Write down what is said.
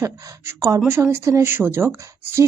কর্মসংস্থানের সুযোগ।